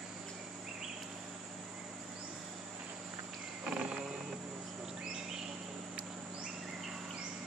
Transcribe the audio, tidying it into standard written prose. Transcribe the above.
(no speech)